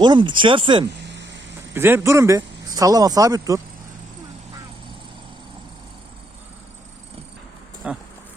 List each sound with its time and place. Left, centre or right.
0.0 s speech: centre
1.0 s vehicle: right
1.7 s speech: centre
7.8 s speech: centre